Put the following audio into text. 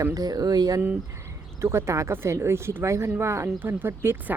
มแท้เอ่ย อันตุ๊กตากับแฟนเอ่ยคิดไว้ เพิ่นว่าอันเพิ่นปิดซะ